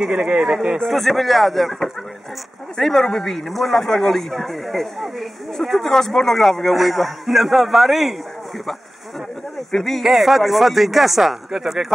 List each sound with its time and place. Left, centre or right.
0.0 s speech: right
0.4 s speech: centre
0.8 s a man's voice: centre
9.7 s speech: centre
10.0 s speech: centre